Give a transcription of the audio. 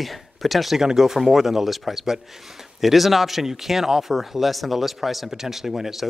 Potentially going to go for more than the list price, but it is an option. You can offer less than the list price and potentially win it. So.